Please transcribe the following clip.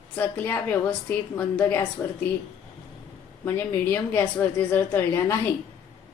चकल्या व्यवस्थित मंद गॅसवरती म्हणजे मीडियम गॅसवरती जर तळल्या नाही.